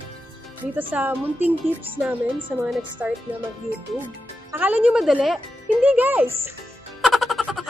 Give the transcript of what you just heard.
Dito sa munting tips namin sa mga nag-start na mag-YouTube. Akala nyo madali? Hindi, guys!